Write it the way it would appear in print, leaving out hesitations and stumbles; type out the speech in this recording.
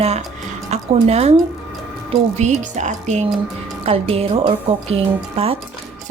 Ako ng tubig sa ating kaldero or cooking pot.